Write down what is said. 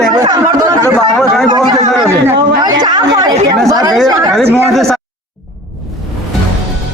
બાબા સાહેબ બહુ થઈ ગયો છે. ચા પાણી. અને સાહેબ, ગરીબ માણસ છે.